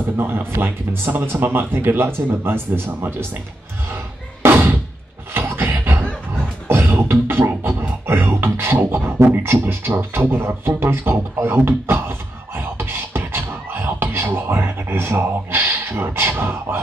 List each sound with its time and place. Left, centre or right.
0.2 s speech: right
3.9 s music: right
5.3 s beatboxing: right